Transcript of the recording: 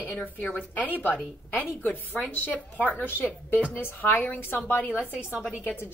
Interfere with anybody, any good friendship, partnership, business, hiring somebody. Let's say somebody gets a